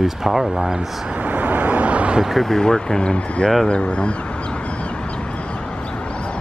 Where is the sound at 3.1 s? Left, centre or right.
Left.